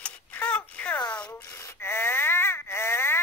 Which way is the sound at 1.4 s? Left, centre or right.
Left.